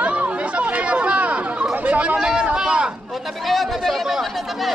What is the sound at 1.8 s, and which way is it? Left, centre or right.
Chatter, right.